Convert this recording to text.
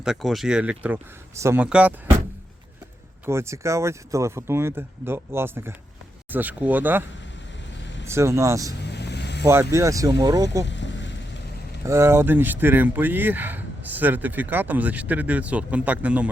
Також є електросамокат. Кого цікавить, телефонуйте до власника. Це Шкода. Це у нас Фабія 7 року. 1,4 МПІ з сертифікатом за 4900. Контактний номер.